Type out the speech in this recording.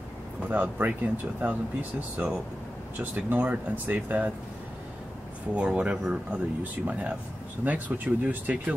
without breaking into 1,000 pieces, so just ignore it and save that for whatever other use you might have. So next, what you would do is take your